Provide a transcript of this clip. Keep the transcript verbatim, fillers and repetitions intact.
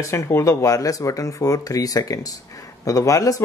Press and hold the wireless button for three seconds. Now the wireless